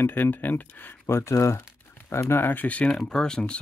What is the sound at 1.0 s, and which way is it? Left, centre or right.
Speech, left.